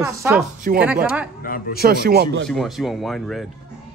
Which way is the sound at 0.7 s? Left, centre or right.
Right.